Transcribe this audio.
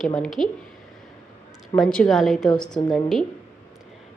మనకి మంచి గాలి అయితే వస్తుందండి.